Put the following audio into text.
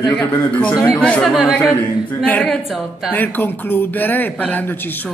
Dio ti benedice, ti Sono rimasta conserva altri 20. Una ragazzotta. Per concludere, parlandoci solo